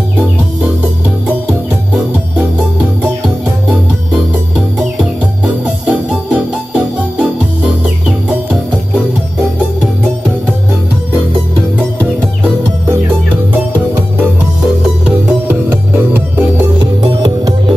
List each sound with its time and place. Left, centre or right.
5.9 s music: centre
14.8 s music: centre
16.8 s music: right